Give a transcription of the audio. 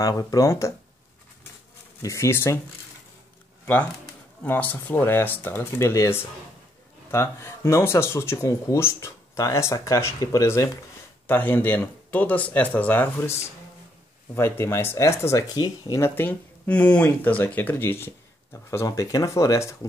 Árvore pronta. Difícil, hein? Pra nossa floresta. Olha que beleza. Tá? Não se assuste com o custo, tá? Essa caixa aqui, por exemplo, tá rendendo todas estas árvores. Vai ter mais estas aqui e ainda tem muitas aqui, acredite. Dá pra fazer uma pequena floresta com